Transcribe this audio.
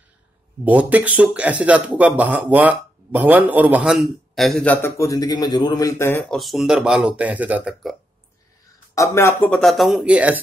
भौतिक सुख ऐसे जातकों का भवन और वाहन ऐसे जातक को जिंदगी में जरूर मिलते हैं और सुंदर बाल होते हैं ऐसे जातक का। अब मैं आपको बताता हूं ये ऐसे।